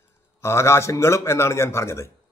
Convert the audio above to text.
ആകാശങ്ങളും എന്നാണ് ഞാൻ പറഞ്ഞത്.